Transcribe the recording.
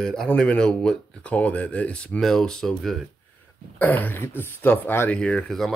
I don't even know what to call that. It smells so good. Get this stuff out of here because I'm